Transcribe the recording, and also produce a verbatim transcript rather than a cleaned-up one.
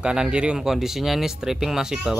Kanan kiri Om, kondisinya ini stripping masih bawah.